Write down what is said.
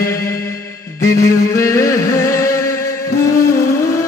दिल में है।